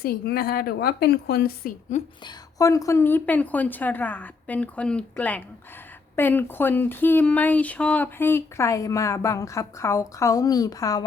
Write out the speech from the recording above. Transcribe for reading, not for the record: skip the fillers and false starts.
สิงห์นะคะหรือว่าเป็นคนสิงห์คนคนนี้เป็นคนฉลาด เป็นคนแกร่ง เป็นคนที่ไม่ชอบให้ใครมาบังคับเขา เขามีภาวะ